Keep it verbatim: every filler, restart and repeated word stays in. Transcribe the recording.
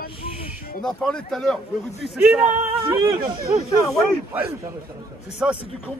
On a parlé tout à l'heure, le rugby c'est ça. C'est ça, c'est du combat.